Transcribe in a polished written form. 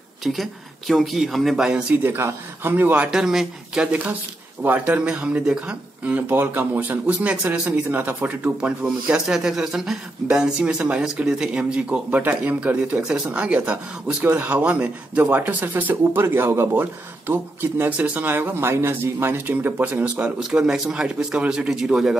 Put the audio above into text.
ठीक है, क्योंकि हमने बायंसी देखा, हमने वाटर में क्या देखा, वाटर में हमने देखा बॉल का मोशन, उसमें एक्सेलरेशन इतना था 42.4 में। कैसे आया था एक्सेलरेशन, बायंसी में से माइनस कर दिए थे mg को, बटा m कर दिए तो एक्सेलरेशन आ गया था। उसके बाद हवा में जब वाटर सरफेस से ऊपर गया होगा बॉल तो कितना एक्सेलरेशन आया होगा, -g, -10 metre per second square. उसके बाद मैक्सिमम हाइट पे इसका वेलोसिटी जीरो हो जाएगा।